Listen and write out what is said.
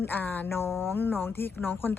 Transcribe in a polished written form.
น้องที่น้องคน